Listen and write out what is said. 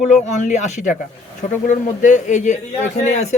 Only 80 টাকা। ছোটোগুলোর মধ্যে এই যে এখানে আছে।